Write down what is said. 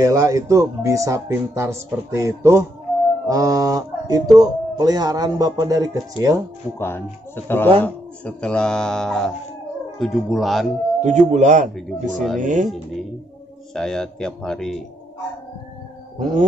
Bella itu bisa pintar seperti itu peliharaan Bapak dari kecil? Bukan, setelah 7 bulan. 7 bulan 7 di sini. Saya tiap hari.